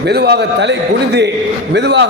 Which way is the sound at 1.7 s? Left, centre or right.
Right.